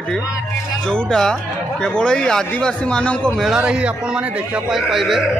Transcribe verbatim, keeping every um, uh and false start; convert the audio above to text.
ଯେଉଁଟା କେବଳ ଏଇ ଆଦିବାସୀମାନଙ୍କ ମେଳାରେ ହିଁ ଆପଣମାନେ ଦେଖିବା ପାଇଁ ପାଇବେ।